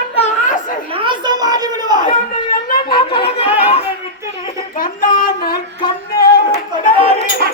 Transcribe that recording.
ஆசை நாசமாகி விடுவாய். கண்ணான கண்ணே.